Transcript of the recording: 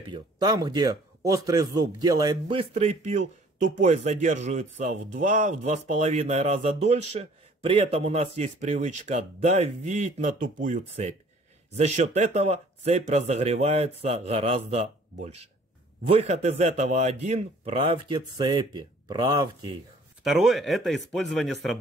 Там, где острый зуб делает быстрый пил, тупой задерживается в 2, в 2,5 раза дольше. При этом у нас есть привычка давить на тупую цепь. За счет этого цепь разогревается гораздо больше. Выход из этого один – правьте цепи, правьте их. Второе – это использование.